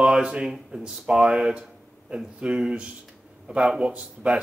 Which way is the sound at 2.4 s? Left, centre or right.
Centre.